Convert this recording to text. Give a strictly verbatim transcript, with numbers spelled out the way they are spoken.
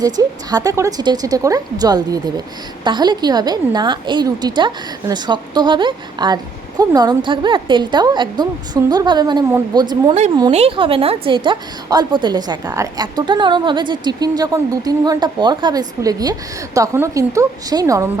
ভেজেছি, হাতে করে ছিটে ছিটে করে জল দিয়ে দেবে। তাহলে কি হবে না, এই রুটিটা মানে শক্ত হবে আর খুব নরম থাকবে, আর তেলটাও একদম সুন্দরভাবে মানে মনে মনেই হবে না যে এটা অল্প তেলে সেঁকা। আর এতটা নরম হবে যে টিফিন যখন দু তিন ঘন্টা পর খাবে স্কুলে গিয়ে, তখনও কিন্তু সেই নরম।